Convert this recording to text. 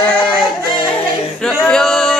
Fiore.